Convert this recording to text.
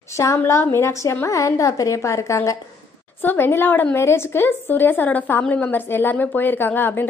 ஷாம்லா, மீனாட்சி அம்மா அண்ட் பெரியப்பா இருக்காங்க. ஸோ வெண்ணிலாவோட மேரேஜ்க்கு சூர்யா சாரோட ஃபேமிலி மெம்பர்ஸ் எல்லாருமே போயிருக்காங்க அப்படின்ற.